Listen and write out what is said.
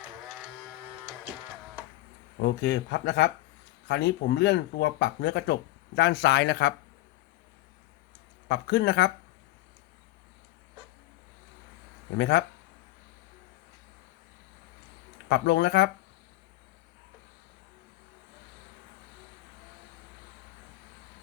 โอเค พับนะครับ คราวนี้ผมเลื่อนตัวปรับเนื้อกระจกด้านซ้ายนะครับ ปรับขึ้นนะครับ เห็นไหมครับ ปรับลงนะครับ